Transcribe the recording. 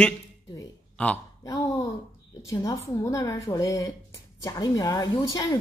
对。啊。然后听他父母那边说的，家里面有钱是。